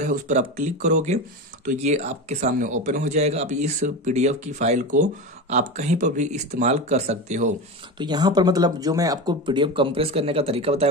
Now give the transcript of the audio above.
है उस पर आप क्लिक करोगे तो ये आपके सामने ओपन हो जाएगा। आप इस PDF की फाइल को आप कहीं पर भी इस्तेमाल कर सकते हो। तो यहाँ पर मतलब जो मैं आपको PDF compress करने का तरीका बताया।